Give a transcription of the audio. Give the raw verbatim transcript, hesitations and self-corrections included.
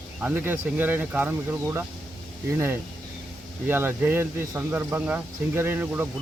అందుకే సింగరేణి కార్మికులు కూడా ఈయన ఇవాళ జయంతి సందర్భంగా సింగరేణి కూడా.